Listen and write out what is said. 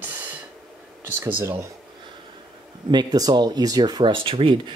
Just because it'll make this all easier for us to read.